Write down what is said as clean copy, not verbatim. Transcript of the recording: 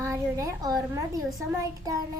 ആരുടെ ഓർമ്മ ദിവസമായിട്ടാണ്?